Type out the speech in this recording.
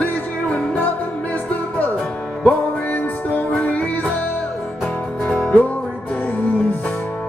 Leaves you another mister, but boring stories of glory days.